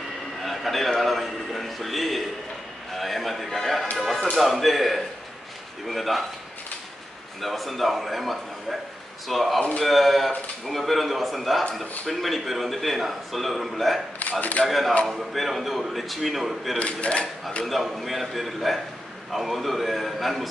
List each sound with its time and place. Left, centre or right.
0.4 s a man's voice: centre
7.4 s a man's voice: centre
16.7 s speech: left
17.6 s a man's voice: centre